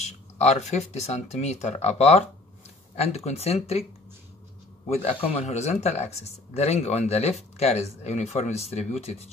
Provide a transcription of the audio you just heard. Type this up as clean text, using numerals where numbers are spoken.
Are 50 cm apart and concentric with a common horizontal axis. The ring on the left carries a uniformly distributed.